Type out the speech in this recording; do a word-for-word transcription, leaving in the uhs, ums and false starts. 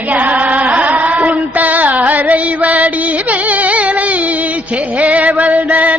உண்டாரை வடிவேலை சேவல்.